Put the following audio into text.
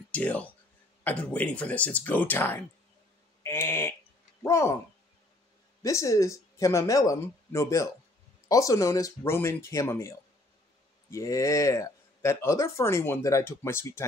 Dill. I've been waiting for this. It's go time. Wrong. This is Chamaemelum nobile, also known as Roman chamomile. Yeah, that other ferny one that I took my sweet time.